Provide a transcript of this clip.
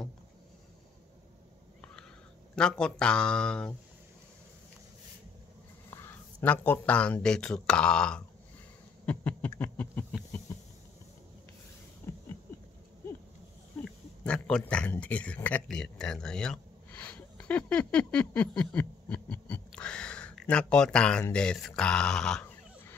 なこたん。なこたんですか？なこたんですかって言ったのよ。なこたんですか？